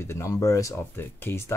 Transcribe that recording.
The numbers of the case.